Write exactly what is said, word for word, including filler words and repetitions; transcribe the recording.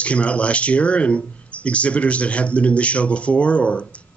Came out last year, and exhibitors that haven't been in the show before or